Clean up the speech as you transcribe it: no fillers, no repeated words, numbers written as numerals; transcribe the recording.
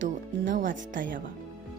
तो न वाचता यावा.